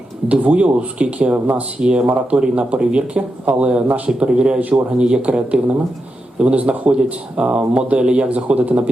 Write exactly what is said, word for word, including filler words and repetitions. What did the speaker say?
Дивує, оскільки в нас є мораторій на перевірки, але наші перевіряючі органи є креативними, і вони знаходять моделі, як заходити на.